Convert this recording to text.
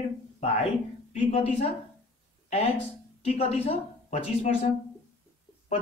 By P कति छ x, T कति छ 25 वर्ष।